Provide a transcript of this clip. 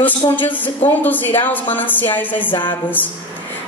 Os conduzirá aos mananciais das águas.